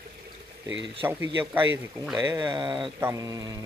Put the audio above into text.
Thì sau khi gieo cây thì cũng để trồng.